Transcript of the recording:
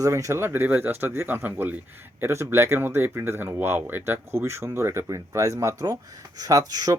যাবে ইনশাল্লাহ, ডেলিভারি চার্জটা দিয়ে কনফার্ম করলি। এটা হচ্ছে ব্ল্যাকের মধ্যে এই প্রিন্টটা দেখেন, ওয়াও, এটা খুবই সুন্দর একটা প্রিন্ট। প্রাইস মাত্র 700।